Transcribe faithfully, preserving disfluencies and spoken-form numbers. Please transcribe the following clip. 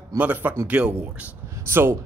Motherfucking Guild Wars. So